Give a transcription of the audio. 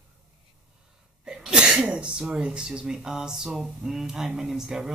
Sorry, excuse me. Hi, my name is Gabriel.